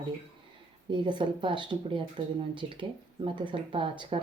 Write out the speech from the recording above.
ಈಗ ಸ್ವಲ್ಪ ಅರಿಶಿನ ಪುಡಿ ಹಾಕ್ತಾಯಿದ್ದೀನಿ ಒಂದು ಚಿಟಿಕೆ, ಮತ್ತು ಸ್ವಲ್ಪ ಅಚ್ಕಾರ.